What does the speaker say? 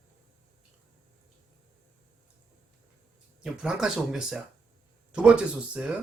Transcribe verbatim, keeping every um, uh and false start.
옆으로 한 칸씩 옮겼어요. 두 번째 소스.